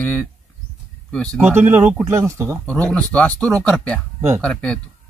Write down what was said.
व्यवस्थित. कोथिंबीरला रोग कुठला नसतो का? रोग नसतो, असतो रोग करप्या. करप्या येतो.